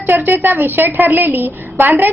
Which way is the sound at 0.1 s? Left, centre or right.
Right.